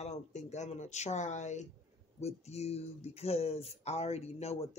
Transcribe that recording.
I don't think I'm going to try with you because I already know what